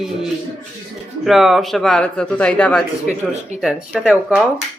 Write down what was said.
Proszę bardzo, tutaj dawać świeczuszki, ten światełko.